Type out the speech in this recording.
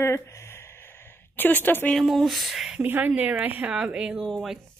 Two stuffed animals. Behind there I have a little like